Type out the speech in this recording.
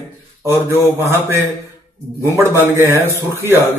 और जो वहां पे गुम्बड़ बन गए हैं, सुर्खी आ।